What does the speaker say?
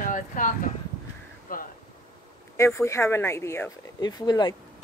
No, it's Coco. But if we have an idea of it, if we like.